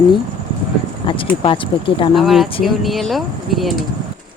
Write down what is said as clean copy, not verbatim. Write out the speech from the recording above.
আজকে 5 প্যাকেট আনা হয়েছে। নিয়ে এলো বিরিয়ানি।